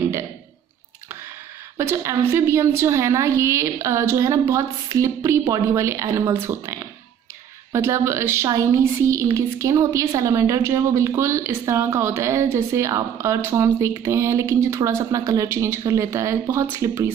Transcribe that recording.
बच्चों एम्फीबियंस जो है ना, ये जो है ना बहुत स्लिपरी बॉडी वाले एनिमल्स होते हैं, मतलब शाइनी सी इनकी स्किन होती है। सैलामेंडर जो है वो बिल्कुल इस तरह का होता है जैसे आप अर्थवॉर्म्स देखते हैं, लेकिन जो थोड़ा सा अपना कलर चेंज कर लेता है, बहुत स्लिपरी।